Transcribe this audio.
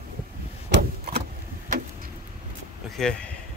Okay.